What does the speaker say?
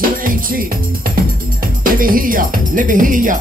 To the AT. Let me hear ya. Let me hear ya.